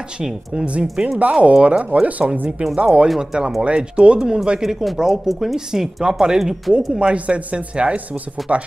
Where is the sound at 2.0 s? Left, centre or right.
Right.